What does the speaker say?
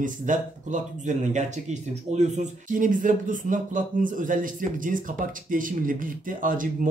Sizler bu kulaklık üzerinden gerçekleştirmiş oluyorsunuz. Ki yine bizlere burada sunulan kulaklığınızı özelleştirebileceğiniz kapakçık değişimiyle birlikte RGB.